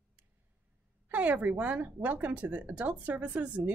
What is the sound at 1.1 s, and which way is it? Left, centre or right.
Speech, right.